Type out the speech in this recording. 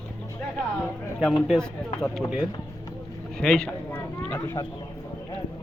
কেমন টেস্ট চটপটির? সেই স্বাদ, এত স্বাদ।